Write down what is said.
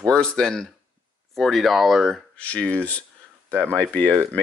Worse than $40 shoes that might be